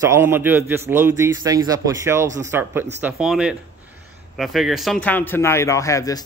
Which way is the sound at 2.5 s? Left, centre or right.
Centre.